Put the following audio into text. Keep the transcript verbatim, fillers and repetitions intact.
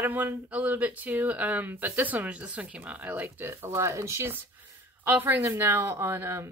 One a little bit too, um, but this one was this one came out. I liked it a lot, and she's offering them now on um,